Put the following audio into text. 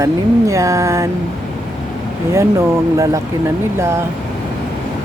Tanim niyan. Ayan o, ang lalaki na nila.